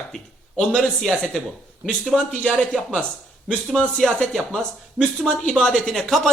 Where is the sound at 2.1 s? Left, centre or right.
Centre.